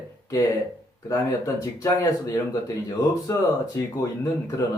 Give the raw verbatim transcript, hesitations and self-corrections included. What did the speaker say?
그 다음에 어떤 직장에서도 이런 것들이 이제 없어지고 있는 그런.